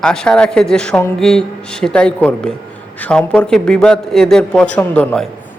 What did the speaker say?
আশা রাখে যে সঙ্গী সেটাই করবে। সম্পর্কে বিবাদ এদের পছন্দ নয়।